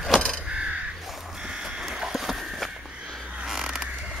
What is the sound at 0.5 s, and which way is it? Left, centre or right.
Crow, right.